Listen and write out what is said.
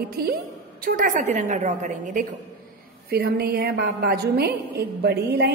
थी छोटा सा तिरंगा ड्रॉ करेंगे। देखो, फिर हमने यह बाजू में एक बड़ी लाइन।